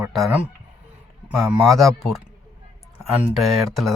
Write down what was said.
வட்டாரம் மாதாப்பூர் அந்த இடத்துல.